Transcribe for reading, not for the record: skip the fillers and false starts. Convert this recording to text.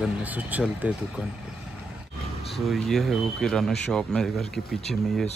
करने। सो चलते दुकान पे। सो ये है वो किराना शॉप मेरे घर के पीछे में ये।